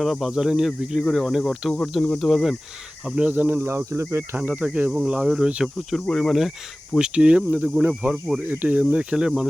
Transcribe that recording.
বাজারে নিয়ে বিক্রি করে অনেক অর্থ উপার্জন করতে পারবেন। আপনারা জানেন লাউ খেলে পেট ঠান্ডা থাকে এবং লাউয়ে রয়েছে প্রচুর পরিমাণে পুষ্টি গুণে ভরপুর। এটি এমনি খেলে মানুষ।